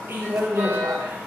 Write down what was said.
Y ya lo voy a fare.